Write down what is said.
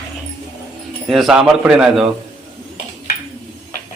ಇದು ಸಾಂಬಾರು ಪುಡಿನಾ ಇದು?